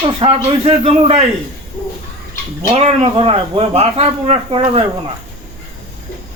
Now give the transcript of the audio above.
স্বাদ হয়েছে দোনোটাই বলার মতো নয়, ভাষা প্রকাশ করা যাবে না।